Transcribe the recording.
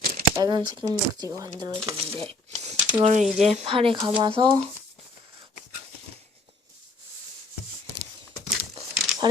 빨간색 금박지가 만들어지는데 이거를 이제 팔에 감아서.